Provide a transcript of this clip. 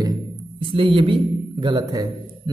इसलिए ये भी गलत है।